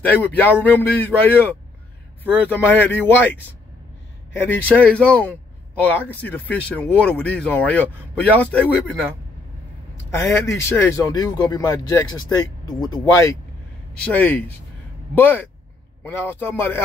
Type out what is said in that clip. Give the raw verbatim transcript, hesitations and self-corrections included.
Stay with me. Y'all remember these right here? First time I had these whites, had these shades on. Oh, I can see the fish in the water with these on right here. But y'all stay with me now. I had these shades on. These were gonna be my Jackson State with the white shades. But when I was talking about the